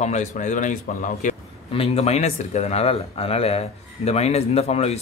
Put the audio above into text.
Formula use பண்ணலாம், எது வேணால் யூஸ் பண்ணலாம். ஓகே, நம்ம இங்கே மைனஸ் இருக்குது, அதனால இல்லை, அதனால் இந்த மைனஸ் இந்த ஃபார்முலா யூஸ்.